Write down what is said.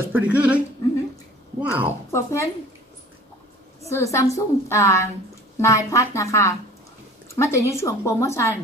That's pretty good, eh? Wow. พวกเพนซื้อซัมซุง9 Plus นะคะ มันจะอยู่ช่วงโปรโมชั่น